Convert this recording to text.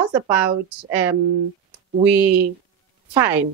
Was about we fine.